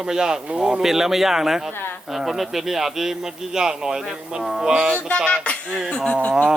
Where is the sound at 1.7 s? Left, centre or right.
Left.